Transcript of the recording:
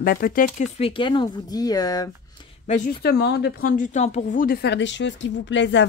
Peut-être que ce week-end, on vous dit justement de prendre du temps pour vous, de faire des choses qui vous plaisent à